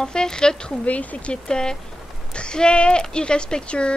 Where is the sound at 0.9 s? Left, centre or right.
Left.